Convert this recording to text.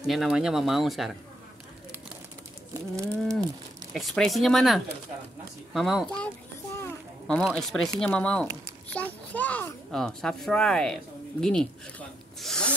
Ini namanya Mamau sekarang. Ekspresinya mana? Mamau. Mamau, ekspresinya Mamau. Oh, subscribe. Gini.